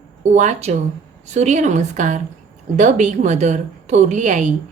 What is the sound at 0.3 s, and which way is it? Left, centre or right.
A woman's voice, right.